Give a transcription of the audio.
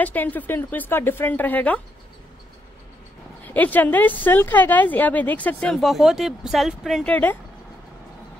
10-15 rupees का different रहेगा। ये चंदेरी सिल्क है गाइस, यहाँ पे देख सकते हैं, बहुत ही सेल्फ प्रिंटेड है।